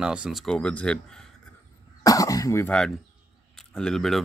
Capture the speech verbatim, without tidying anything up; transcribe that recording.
Now, since COVID's hit, we've had a little bit of